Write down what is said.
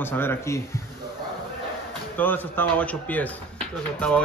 Vamos a ver aquí. Todo eso estaba a 8 pies. Todo eso estaba a